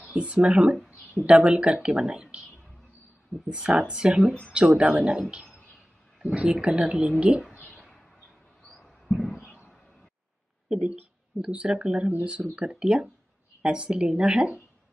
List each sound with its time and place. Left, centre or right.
0.1 s speech: right
3.4 s speech: centre
6.3 s speech: right
7.6 s a sound: centre
8.6 s a sound: centre
10.7 s speech: right